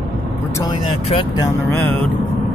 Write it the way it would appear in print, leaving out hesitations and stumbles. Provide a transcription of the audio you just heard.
We're towing that truck down the road.